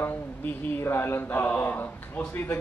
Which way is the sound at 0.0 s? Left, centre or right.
Left.